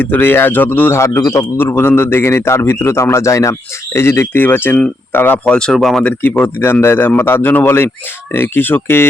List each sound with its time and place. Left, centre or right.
0.0 s a man's voice: left
0.9 s a man's voice: left
1.2 s a man's voice: left
1.5 s a man's voice: left
5.5 s speech: centre
6.0 s speech: centre
6.3 s a man's voice: left